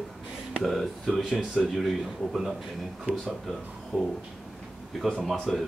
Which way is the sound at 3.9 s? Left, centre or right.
Left.